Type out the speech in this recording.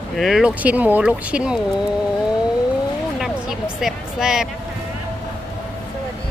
ลูกชิ้นหมู ลูกชิ้นหมู น้ำจิ้มแซ่บๆ